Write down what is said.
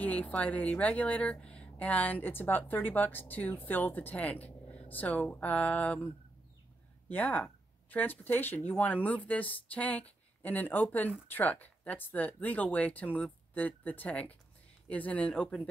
GA580 regulator, and it's about 30 bucks to fill the tank. So, yeah, transportation. You want to move this tank in an open truck. That's the legal way to move the tank, is in an open